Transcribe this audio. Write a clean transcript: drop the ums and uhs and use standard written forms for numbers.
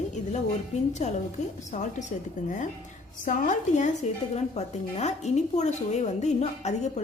இதில் ஒரு பிஞ்ச் அளவுக்கு சால்ட்டு சேர்த்துக்குங்க. சால்ட் ஏன் சேர்த்துக்கிறோன்னு பார்த்தீங்கன்னா இனிப்போட சுவை வந்து இன்னும் அதிகப்படு.